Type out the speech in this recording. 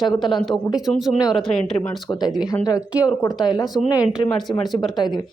ಆಗುತ್ತಲ್ಲ ಅಂತ ಹೋಗ್ಬಿಟ್ಟು ಸುಮ್ಮನೆ ಅವ್ರ ಹತ್ರ ಎಂಟ್ರಿ ಮಾಡಿಸ್ಕೊತಾ ಇದ್ವಿ. ಅಂದರೆ ಅಕ್ಕಿ ಅವ್ರು ಕೊಡ್ತಾ ಇಲ್ಲ, ಸುಮ್ಮನೆ ಎಂಟ್ರಿ ಮಾಡಿಸಿ ಮಾಡಿಸಿ ಬರ್ತಾಯಿದ್ವಿ.